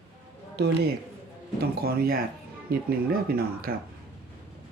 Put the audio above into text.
ตัวเลขต้องขออนุญาตนิดหนึ่งเด้อพี่น้องครับ